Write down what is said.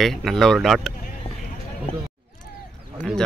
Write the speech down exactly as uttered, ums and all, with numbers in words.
நல்ல ஒரு டாட். அஞ்சா.